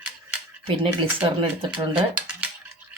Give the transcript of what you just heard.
പിന്നെ ഗ്ലിസറിൻ എടുത്തിട്ടുണ്ട്.